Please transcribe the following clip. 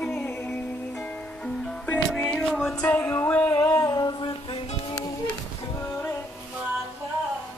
Baby, you would take away everything good in my life.